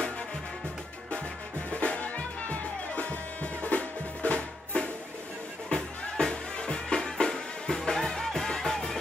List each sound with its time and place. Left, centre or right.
1.7 s music: left; by 8.9 s centre